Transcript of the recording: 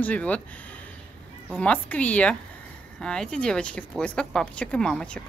Живет в Москве. А эти девочки в поисках папочек и мамочек.